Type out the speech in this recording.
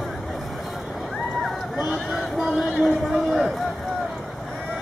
Come on, Matt, come on, Matt, you further.